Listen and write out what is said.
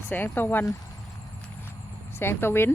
แสงตะวัน แสงตะเวน